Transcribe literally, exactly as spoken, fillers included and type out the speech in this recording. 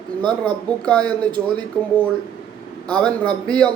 മൻ റബ്ബുക്ക എന്ന് ചോദിക്കുമ്പോൾ അവൻ റബ്ബി.